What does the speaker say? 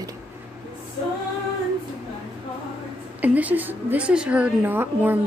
And this is her not warmed.